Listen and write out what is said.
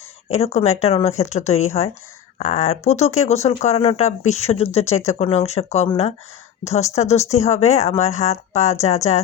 এরকম একটা রণক্ষেত্র তৈরি হয়। আর পুতুকে গোসল করানোটা বিশ্বযুদ্ধের চাইতে কোনো অংশ কম না। ধস্তাধস্তি হবে, আমার হাত পা যা যা।